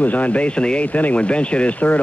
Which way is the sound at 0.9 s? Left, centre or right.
Left.